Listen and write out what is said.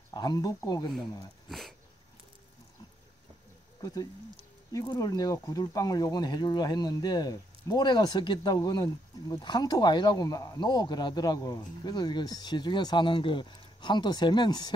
안 붙고 그런단 말이야. 그래서 이거를 내가 구들방을 요번에 해주려 했는데 모래가 섞였다고 그거는 뭐 항토가 아니라고 노 그러더라고. 그래서 이거 시중에 사는 그 항토 세면.